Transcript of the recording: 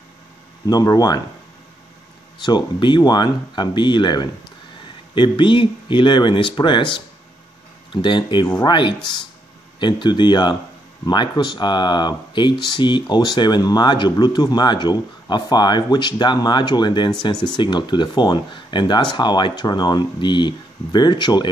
Number 1. So B1 and B11. If B11 is pressed, then it writes into the Micros HC07 module, Bluetooth module, a 5, which that module and then sends the signal to the phone. And that's how I turn on the virtual.